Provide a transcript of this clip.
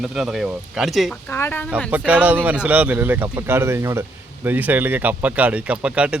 എന്നത്തിനറിയാവോ? കാണിച്ചേ. കപ്പക്കാടാന്ന് മനസ്സിലാവുന്നില്ല അല്ലേ? കപ്പക്കാട് ദേ ഇങ്ങോട്ട്, ദേ ഈ സൈഡിലേക്ക് കപ്പക്കാട്. ഈ കപ്പക്കാട്ടിൽ.